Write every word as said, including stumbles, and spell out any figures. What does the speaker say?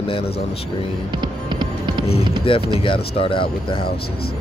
Bananas on the screen. And you definitely gotta start out with the houses.